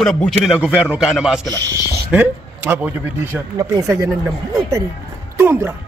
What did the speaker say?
Na buci li na guvernu kana mas kila. Eh? Ma bo djubi dixa. N na pensa dja na luta di tundra.